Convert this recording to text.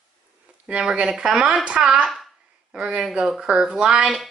And then we're going to come on top and we're going to go curved line.